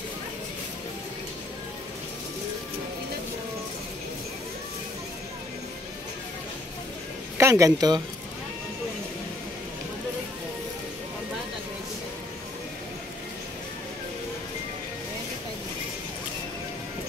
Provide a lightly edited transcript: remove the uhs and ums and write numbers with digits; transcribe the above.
Kan ganito?